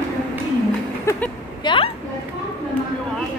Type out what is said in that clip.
क्या?